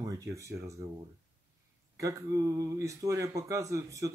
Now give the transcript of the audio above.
Эти все разговоры. Как история показывает, все.